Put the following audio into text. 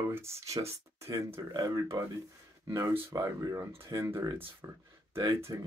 It's just Tinder. Everybody knows why we're on Tinder. It's for dating.